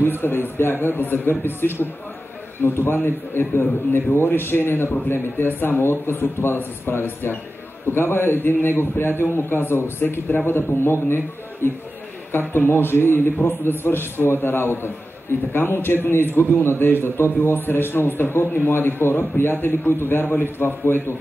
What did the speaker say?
Поиска да избяга, да загърби всичко, но това не било решение на проблемите, а само отказ от това да се справи с тях. Тогава един негов приятел му казал: всеки трябва да помогне и както може или просто да свърши своята работа. И така момчето не изгубило надежда. То било срещнало страхотни млади хора, приятели, които вярвали в това, в което.